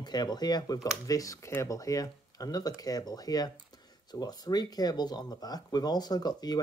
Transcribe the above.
Cable here, we've got this cable here, another cable here. So we've got three cables on the back. We've also got the